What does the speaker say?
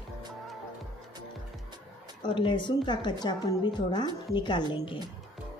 और लहसुन का कच्चापन भी थोड़ा निकाल लेंगे।